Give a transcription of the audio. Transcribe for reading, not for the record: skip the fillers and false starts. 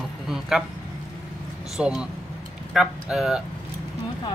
กับส้มกับ หมูทอ